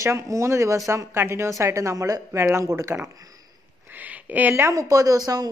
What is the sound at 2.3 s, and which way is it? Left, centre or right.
Speech, right.